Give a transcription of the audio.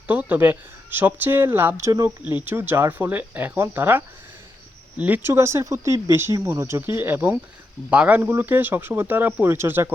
তবে সবচেয়ে লাভজনক লিচু, যার ফলে এখন তারা লিচু গাছের প্রতি বেশি মনোযোগী এবং বাগানগুলোকে সবসময় তারা পরিচর্যা।